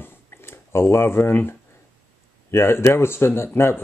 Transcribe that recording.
11. Yeah, that was not.